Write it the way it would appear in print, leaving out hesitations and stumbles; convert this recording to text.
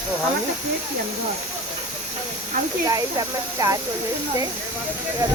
আমারটা খেয়েছি আমি, ধর। আমি গাইজ, আমার চা চলে এসছে। এবার।